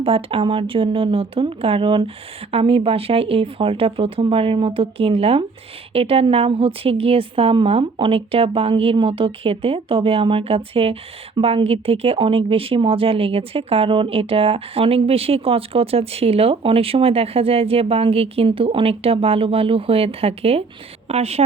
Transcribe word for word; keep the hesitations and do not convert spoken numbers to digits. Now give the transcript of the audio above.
But আমার জন্য নতুন, কারণ আমি বাসায় এই ফলটা প্রথমবারের মতো কিনলাম। এটার নাম হচ্ছে গিয়ে সাম্মাম, অনেকটা বাঙ্গির মতো খেতে, তবে আমার কাছে বাঙ্গির থেকে অনেক বেশি মজা লেগেছে, কারণ এটা অনেক বেশি কচকচা ছিল। অনেক সময় দেখা যায় যে বাঙ্গি কিন্তু অনেকটা বালু বালু হয়ে থাকে। আর।